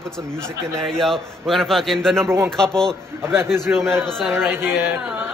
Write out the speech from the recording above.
Put some music in there, yo. We're gonna fucking the number one couple of Beth Israel Medical Center right here.